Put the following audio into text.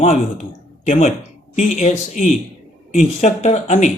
આવ્યું હતું. તેમજ પીએસઈ ઇન્સ્ટ્રક્ટર અને